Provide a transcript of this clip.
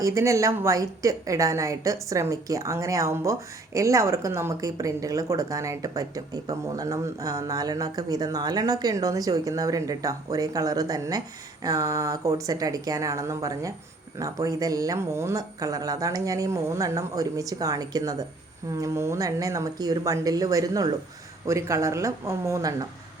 ഇതിനെല്ലാം വൈറ്റ് ഇടാനായിട്ട് ശ്രമിക്കുക. അങ്ങനെ ആവുമ്പോൾ എല്ലാവർക്കും നമുക്ക് ഈ പ്രിന്റുകൾ കൊടുക്കാനായിട്ട് പറ്റും. ഇപ്പം മൂന്നെണ്ണം നാലെണ്ണമൊക്കെ വീതം, നാലെണ്ണമൊക്കെ ഉണ്ടോയെന്ന് ചോദിക്കുന്നവരുണ്ട് കേട്ടോ, ഒരേ കളറ് തന്നെ കോഡ് സെറ്റ് അടിക്കാനാണെന്നും പറഞ്ഞ്. അപ്പോൾ ഇതെല്ലാം മൂന്ന് കളറിൽ, അതാണ് ഞാൻ ഈ മൂന്നെണ്ണം ഒരുമിച്ച് കാണിക്കുന്നത്. മൂന്നെണ്ണേ നമുക്ക് ഈ ഒരു ബണ്ടിലിൽ വരുന്നുള്ളൂ, ഒരു കളറിൽ മൂന്നെണ്ണം.